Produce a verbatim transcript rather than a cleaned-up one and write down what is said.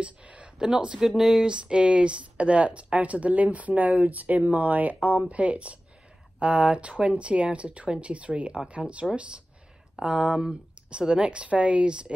The not so good news is that out of the lymph nodes in my armpit, uh, twenty out of twenty-three are cancerous. Um, so the next phase